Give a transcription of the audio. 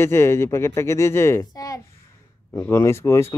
এই যে প্যাকেটটা কে দিয়েছে? স্যার। কোন স্কুল?